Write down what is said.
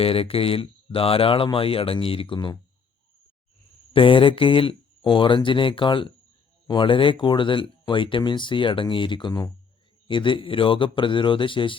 പേരക്കയിൽ ധാരാളമായി അടങ്ങിയിരിക്കുന്നു. പേരക്കയിൽ ഓറഞ്ചിനേക്കാൾ വളരെ കൂടുതൽ വൈറ്റമിൻ സി അടങ്ങിയിരിക്കുന്നു. ഇത് രോഗപ്രതിരോധ ശേഷി.